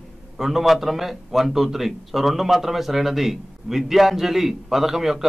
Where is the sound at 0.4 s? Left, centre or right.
Centre.